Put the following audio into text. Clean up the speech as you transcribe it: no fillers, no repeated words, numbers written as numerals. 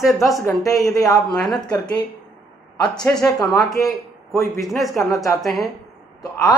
से 10 घंटे यदि आप मेहनत करके अच्छे से कमा के कोई बिजनेस करना चाहते हैं तो आज।